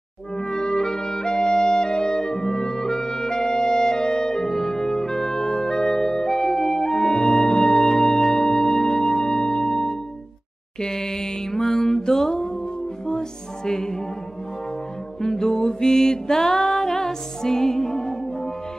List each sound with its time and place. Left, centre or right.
0.4 s music: centre
13.7 s music: centre
15.1 s music: centre